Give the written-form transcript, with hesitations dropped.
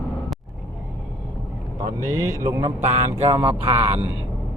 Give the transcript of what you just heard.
ตอนนี้ลุงน้ำตาลก็มาผ่าน